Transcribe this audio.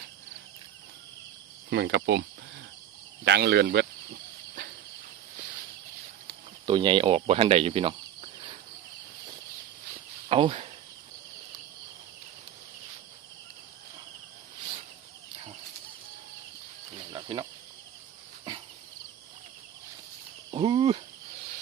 เหมือนกับผม ดังเลือนเบิด ตัวใหญ่ออกบ่ทันใดอยู่พี่น้อง เอา นี่ล่ะพี่น้อง อู้